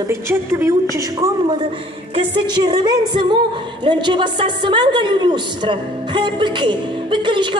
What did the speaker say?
Per certe viucce scomode che se ci ripensa mo non ci passasse manco gli lustre. E perché? Perché gli